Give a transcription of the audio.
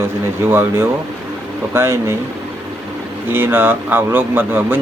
છે ને જેવો આવડે એવો. તો કાંઈ નહીં, એના આ વ્લોગમાં તમે.